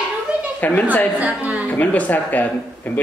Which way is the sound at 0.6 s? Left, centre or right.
Left.